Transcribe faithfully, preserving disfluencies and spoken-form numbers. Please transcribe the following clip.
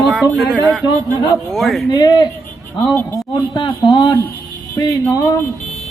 ตรงไหนได้จบนะครับ โอ้ย วันนี้เอาคนต้ากร พี่น้อง